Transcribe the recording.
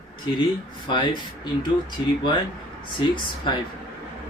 35 into 3.65।